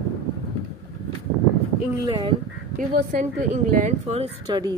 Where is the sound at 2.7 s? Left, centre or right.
Right.